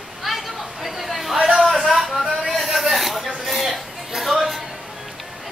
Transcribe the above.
はい、どうもありがとうございます。はい、どうもまたお願いします。お気をつけて。